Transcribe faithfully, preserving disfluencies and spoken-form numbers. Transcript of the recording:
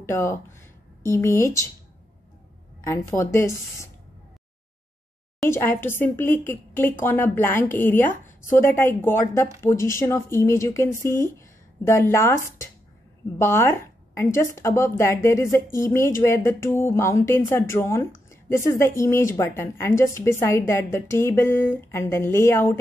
Uh, image, and for this image I have to simply click on a blank area so that I got the position of image. You can see the last bar, and just above that there is an image where the two mountains are drawn. This is the image button, and just beside that the table and then layout.